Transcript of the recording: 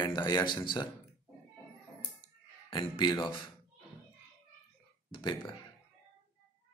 The IR sensor and peel off the paper.